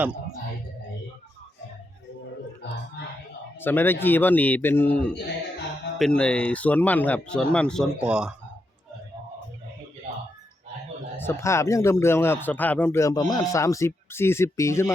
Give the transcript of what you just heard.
สมัยตะกี้บ่อนนี้เป็นไอ้สวนมันครับ สวนมันสวนปอ สภาพยังเดิมๆครับ สภาพเดิมๆ ประมาณ 30-40 ปีขึ้นมา